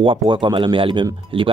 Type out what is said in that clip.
W ap wè kòman lanmè a li menm, li.